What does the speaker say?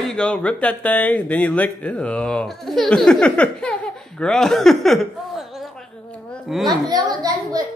You go, rip that thing, then you lick. Ew. Gross. Like that was done with.